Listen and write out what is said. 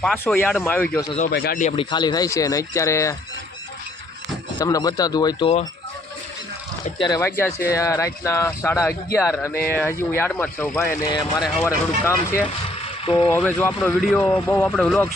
પાછો યાર્ડમાં આવી ગયો છે. જો ભાઈ, ગાડી આપણી ખાલી થાય છે અને અત્યારે તમને બતાવતું હોય તો અત્યારે વાગ્યા છે રાતના 11:30 અને હજી હું યાર્ડમાં જ છું ભાઈ, અને મારે સવારે થોડું કામ છે. તો હવે જો આપણો વિડીયો બહુ, આપણો વ્લોગ.